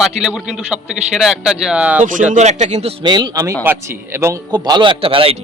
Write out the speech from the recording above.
পাতিলেবুর কিন্তু সব থেকে সেরা একটা খুব সুন্দর একটা কিন্তু স্মেল আমি পাচ্ছি এবং খুব ভালো একটা ভ্যারাইটি।